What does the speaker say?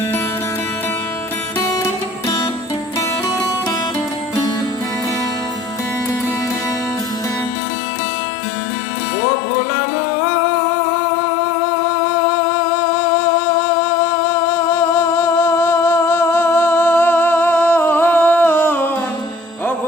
ও ভোলা।